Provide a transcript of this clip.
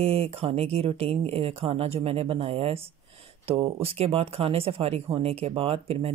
खाने की रूटीन, खाना जो मैंने बनाया है, तो उसके बाद खाने से फारिग होने के बाद फिर मैं।